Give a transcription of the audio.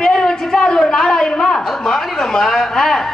பேர் வச்சுட்டா அது ஒரு நாடாயிருமா? அது மாநிலமா?